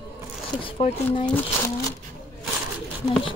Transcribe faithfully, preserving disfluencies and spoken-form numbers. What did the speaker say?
six forty-nine siya. Nice.